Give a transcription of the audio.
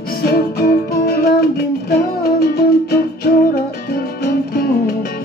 Sekumpulan bintang bentuk corak tertentu.